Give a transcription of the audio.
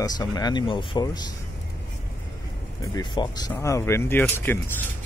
Some animal furs, maybe fox, reindeer skins.